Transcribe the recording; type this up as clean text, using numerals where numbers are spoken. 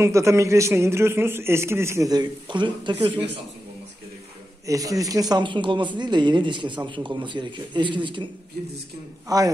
Data Migration'ı indiriyorsunuz. Eski diskinize kuru takıyorsunuz. Samsung olması gerekiyor. Eski diskin Samsung olması değil de yeni diskin Samsung olması gerekiyor. Eski diskin Bir diskin Aynen.